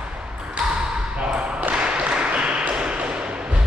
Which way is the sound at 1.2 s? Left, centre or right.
Right.